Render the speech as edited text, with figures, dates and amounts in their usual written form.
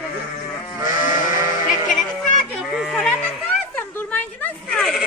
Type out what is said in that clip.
Tekkelerini sağacak, dursalar da sağsam, durmayınca nasıl sağayım?